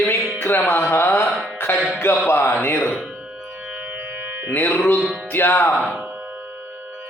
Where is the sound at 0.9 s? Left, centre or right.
Left.